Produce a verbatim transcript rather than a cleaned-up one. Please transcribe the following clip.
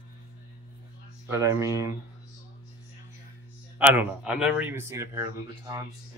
But I mean, I don't know. I've never even seen a pair of Louboutins.